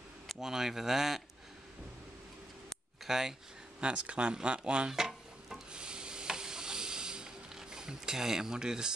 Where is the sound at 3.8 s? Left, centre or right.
Right.